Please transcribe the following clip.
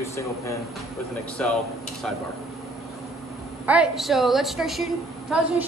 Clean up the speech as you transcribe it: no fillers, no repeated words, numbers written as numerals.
Single pin with an Axcel sidebar. All right, so let's start shooting. Todd's gonna